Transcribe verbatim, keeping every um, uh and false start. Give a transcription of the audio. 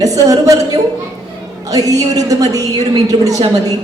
Sir പറഞ്ഞു, ഈ ഒരു ഇത് മതി, ഈ ഒരു മീറ്റർ പിടിച്ചാൽ മതി.